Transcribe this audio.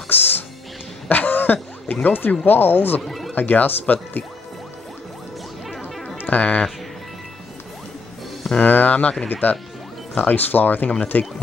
They can go through walls, I guess, but the... I'm not going to get that ice flower. I think I'm going to take